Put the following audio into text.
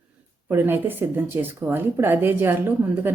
పొడినైతే సిద్ధం చేసుకోవాలి. ఇప్పుడు అదే జార్లో ముందుగా